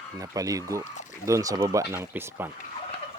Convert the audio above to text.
Napaligo doon sa baba ng pispan.